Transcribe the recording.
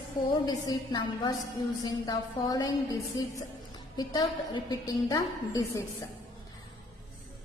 Four digit numbers using the following digits without repeating the digits.